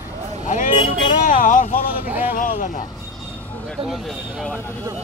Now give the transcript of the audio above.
আরে লোকেরা হর ফলো।